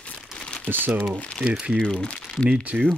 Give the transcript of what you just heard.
So if you need to,